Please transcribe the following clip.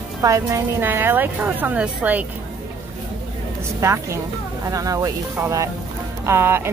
$5.99. I like how it's on this, like, this backing. I don't know what you call that. And